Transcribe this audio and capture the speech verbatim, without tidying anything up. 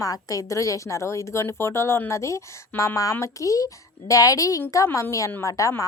మా అక్క ఇద్దరు చేసినారు. ఇదిగోండి ఫోటోలో ఉన్నది మా మామకి డాడీ ఇంకా మమ్మీ అనమాట. మా.